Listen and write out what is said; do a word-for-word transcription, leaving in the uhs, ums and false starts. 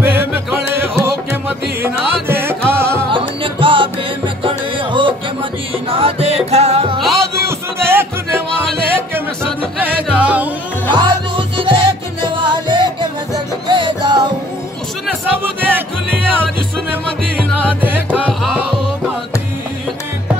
में खड़े होके मदीना देखा, हमने काबे में खड़े होके मदीना देखा। राज उस देखने वाले के मैं सदके जाऊं, राज उस देखने वाले के मैं सदके जाऊं। उसने सब देख लिया जिसने मदीना देखा। आओ मदीने।